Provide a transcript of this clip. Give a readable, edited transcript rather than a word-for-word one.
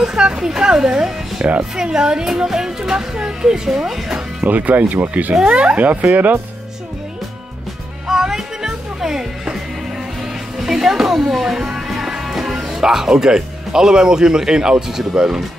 Graag die gouden. Ja. Ik vind wel dat je nog eentje mag kiezen hoor. Nog een kleintje mag kiezen. Ja, vind jij dat? Sorry. Oh, maar ik wil ook nog één. Ik vind het ook wel mooi. Ah, oké. Allebei mogen jullie nog één autootje erbij doen.